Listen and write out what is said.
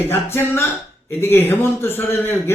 যাচ্ছেন না, এদিকে হেমন্ত সরেনের।